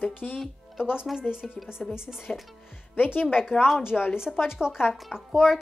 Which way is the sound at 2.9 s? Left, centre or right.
Left.